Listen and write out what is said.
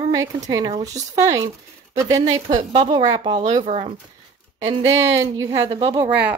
Rubbermaid container, which is fine, but then they put bubble wrap all over them. And then you have the bubble wrap.